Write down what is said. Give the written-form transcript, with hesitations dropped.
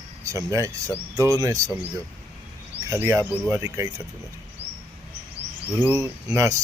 સમજાય? શબ્દોને સમજો. ખાલી આ બોલવાથી કંઈ થતું નથી. ગુરુના.